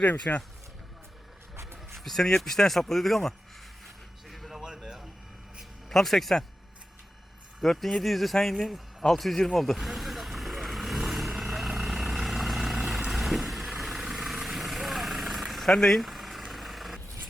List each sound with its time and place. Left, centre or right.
0.0 s speech: left
1.5 s a sound: right
2.0 s speech: centre
4.3 s music: centre
5.9 s speech: centre
7.6 s speech: centre
11.0 s vehicle: centre
15.7 s speech: centre
16.0 s vehicle: centre